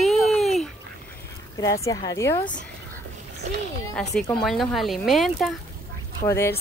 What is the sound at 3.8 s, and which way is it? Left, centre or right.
Speech, centre.